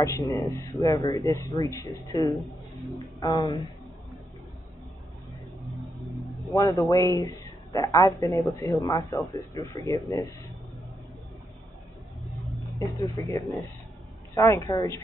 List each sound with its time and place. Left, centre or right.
0.0 s speech: centre
2.3 s speech: centre
3.0 s speech: centre
5.6 s a sound: centre
6.5 s speech: centre
12.3 s vehicle: centre
13.0 s speech: centre